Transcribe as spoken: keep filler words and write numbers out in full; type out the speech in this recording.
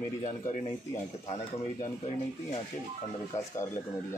मेरी जानकारी नहीं थी, यहाँ के थाने को मेरी जानकारी नहीं थी, यहाँ के खंड विकास कार्यालय को मेरी।